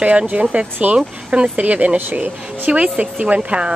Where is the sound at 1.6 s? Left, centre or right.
Right.